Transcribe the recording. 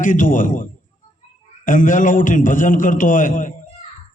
કીધું હોય એમ વહેલો ઉઠીને ભજન કરતો હોય.